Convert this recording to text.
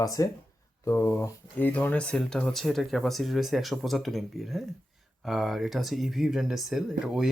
আছে। তো এই ধরনের সেলটা হচ্ছে, এটার ক্যাপাসিটি রয়েছে 175 এম্পিয়ার, হ্যাঁ। আর এটা হচ্ছে ইভি ব্র্যান্ডের সেল, এটা।